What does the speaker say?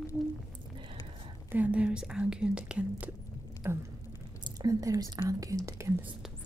Then there is argument against.